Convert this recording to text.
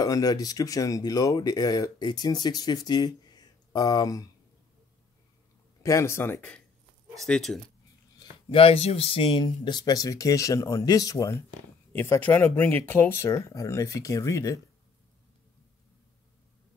On the description below, the 18650 Panasonic. Stay tuned. Guys, you've seen the specification on this one. If I try to bring it closer, I don't know if you can read it.